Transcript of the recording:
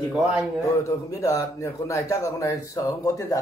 Chỉ có anh nữa. Tôi không biết là con này chắc là con này sợ không có tiền giả.